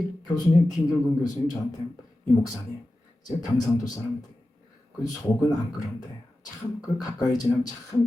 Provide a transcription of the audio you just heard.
교수님, 김길근 교수님 저한테 이 목사님, 제가 경상도 사람들, 그 속은 안 그런데 참 그 가까이 지나면 참.